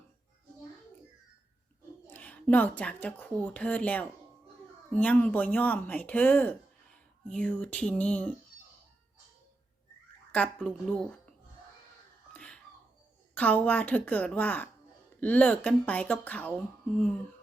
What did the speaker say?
นอกจากจะขู่เธอแล้ว ยังบ่ยอมให้เธออยู่ที่นี่กับลูกๆ เขาว่าถ้าเกิดว่าเลิกกันไปกับเขา